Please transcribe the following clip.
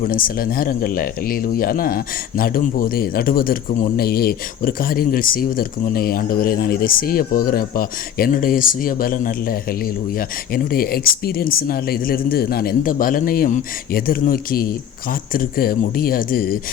சில நேரங்களில் ஹல்லேலூயா. ஆனால் நடும்போதே, நடுவதற்கு முன்னையே, ஒரு காரியங்கள் செய்வதற்கு முன்னே, ஆண்டவரே நான் இதை செய்ய போகிறேன்ப்பா, என்னுடைய சுய பலன் அல்ல, ஹல்லேலூயா, என்னுடைய எக்ஸ்பீரியன்ஸ்னால இதிலிருந்து நான் எந்த பலனையும் எதிர்நோக்கி காத்திருக்க முடியாது.